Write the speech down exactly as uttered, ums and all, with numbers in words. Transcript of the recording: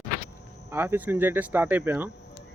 Office నుంచి అయితే start అయిపోయాం.